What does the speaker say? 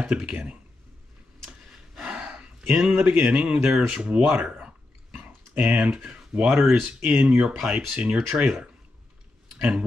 At the beginning. In the beginning, there's water, and water is in your pipes in your trailer. And